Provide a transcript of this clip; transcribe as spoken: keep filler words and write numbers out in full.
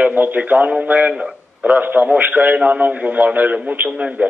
Մոտիկանում են, ռաստամոշկա են անում, գումարները մուծում են։